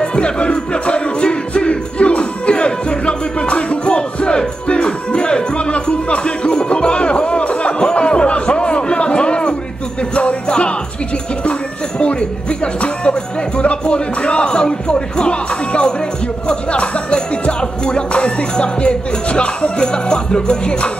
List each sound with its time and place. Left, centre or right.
0.0 s music: left
10.1 s jingle bell: left
12.0 s music: left